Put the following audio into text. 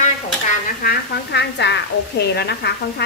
ของการนะคะค่อนข้างจะโอเคแล้วนะคะค่อนข้าง